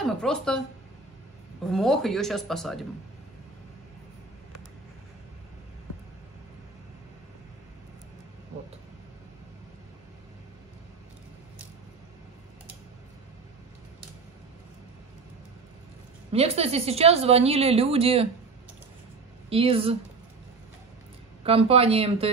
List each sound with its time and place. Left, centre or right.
0.2 s speech: centre
1.7 s speech: centre
16.3 s a woman's voice: centre
19.5 s a woman's voice: centre
21.5 s a woman's voice: centre